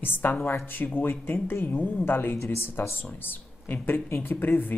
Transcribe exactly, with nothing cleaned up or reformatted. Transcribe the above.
está no artigo oitenta e um da Lei de Licitações, em pre-, em que prevê